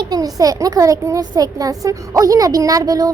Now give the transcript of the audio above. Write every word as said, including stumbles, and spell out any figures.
Eklenirse, ne kadar eklenirse eklensin o yine binler bölü.